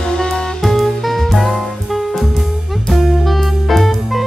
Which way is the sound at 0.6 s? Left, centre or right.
Centre.